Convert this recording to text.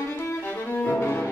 (no speech)